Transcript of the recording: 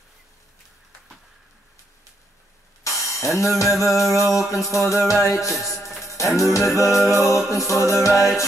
And the river opens for the righteous, and the river opens for the righteous.